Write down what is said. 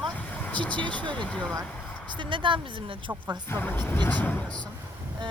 Çiçi'ye şöyle diyorlar. İşte neden bizimle çok fazla vakit geçirmiyorsun?